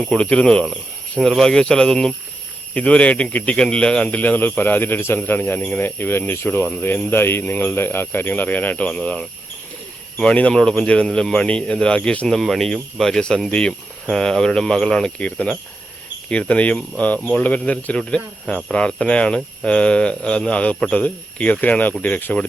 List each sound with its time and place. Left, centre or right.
0.0 s speech: centre
12.3 s speech: centre